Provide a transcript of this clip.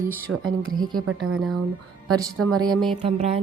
ഈശോ അനുഗ്രഹിക്കപ്പെട്ടവനാവുന്നു. പരിശുദ്ധ മറിയമേ, തമ്പുരാന്റെ.